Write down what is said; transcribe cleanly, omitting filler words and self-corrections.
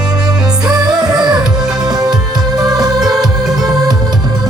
사랑.